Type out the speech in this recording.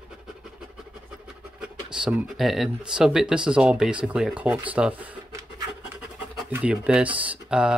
This is all basically occult stuff. The Abyss.